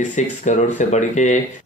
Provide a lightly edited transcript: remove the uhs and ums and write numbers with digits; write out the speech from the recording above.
6 करोड़ से बढ़ के।